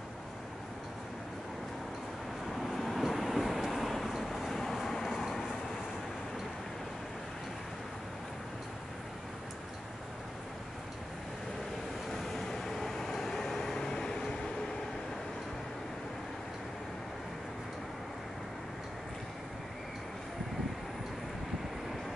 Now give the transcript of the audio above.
(no speech)